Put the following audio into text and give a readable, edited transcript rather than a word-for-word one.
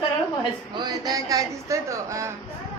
सरळ बस. होय, ते काय दिसतोय तो हा.